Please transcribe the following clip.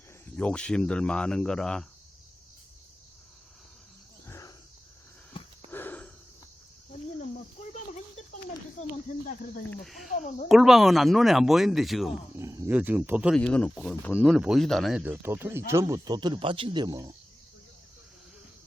욕심들 많은 거라. 언니는 뭐 꿀밤 한 대빵만 주서면 된다 그러더니 뭐 꿀밤은 꿀밤은 안 눈에 안 보이는데 지금. 이거 지금 도토리 이거는 눈에 보이지도 않아요. 도토리 전부 도토리 밭인데 뭐.